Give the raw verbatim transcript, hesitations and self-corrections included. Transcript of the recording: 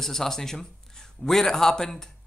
Assassination, where it happened,